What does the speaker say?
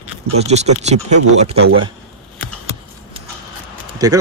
बस जिसका चिप है वो अटका हुआ है, देख रहे हो।